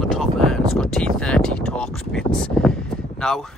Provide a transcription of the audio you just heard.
The top there, and it's got T30 Torx bits. Now,